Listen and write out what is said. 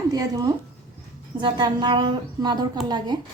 দিয়ে দেবো, যাতে আর না দরকার লাগে।